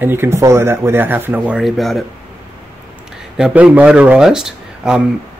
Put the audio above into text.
And you can follow that without having to worry about it. Now, being motorized,